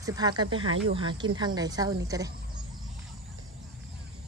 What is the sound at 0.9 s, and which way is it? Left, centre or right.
Speech, centre.